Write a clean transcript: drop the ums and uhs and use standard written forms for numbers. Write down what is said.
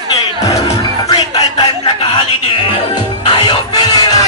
Free time like a holiday. Are you feeling?